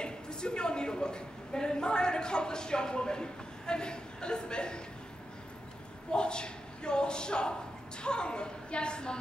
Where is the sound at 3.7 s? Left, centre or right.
Left.